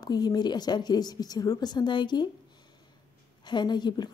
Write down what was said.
आपको ये मेरी अचार की रेसिपी ज़रूर पसंद आएगी, है ना। ये बिल्कुल।